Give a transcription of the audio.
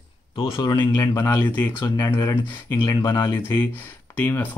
200 run England बना ली थी, 199 run England बना ली थी। टीम।